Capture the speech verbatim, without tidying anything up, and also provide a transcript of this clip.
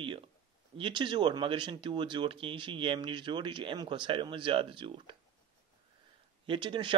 یہِ۔ یہِ تہِ چھُ زیوٗٹھ، مگر یہِ چھُنہٕ تیوٗت زیوٗٹھ کِہیٖنۍ، یہِ چھُ ییٚمہِ نِش زیوٗٹھ، یہِ چھُ اَمہِ کھۄتہٕ ساروی منٛز زیادٕ زیوٗٹھ۔ ییٚتہِ چھُ دیُن۔